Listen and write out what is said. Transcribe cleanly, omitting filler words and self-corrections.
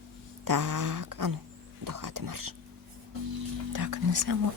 Так, ану, до хати марш. Так, несемо.